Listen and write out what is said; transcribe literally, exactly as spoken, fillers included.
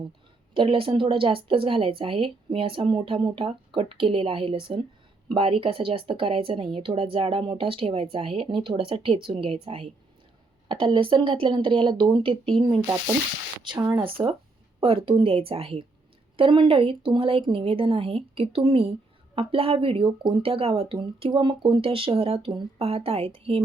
तर लसण थोडा जास्तच घालायचा आहे. मी असा मोठा मोठा कट केलेला आहे लसण, बारीक असा जास्त करायचा नाही आहे, थोडा जाडा मोठाच ठेवायचा आहे आणि थोडासा ठेचून घ्यायचा आहे. आता लसण घातल्यानंतर याला दोन ते तीन मिनटं आपण छान असं परतून द्यायचं आहे. तर मंडळी, तुम्हाला एक निवेदन आहे की तुम्ही आपला हा व्हिडिओ कोणत्या गावातून किंवा मग कोणत्या शहरातून पाहतायत हे.